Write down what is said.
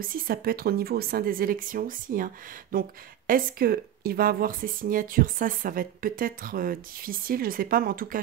Aussi, ça peut être au niveau au sein des élections aussi, hein. Donc, est-ce qu'il va avoir ses signatures? Ça va être peut-être difficile, je ne sais pas, mais en tout cas,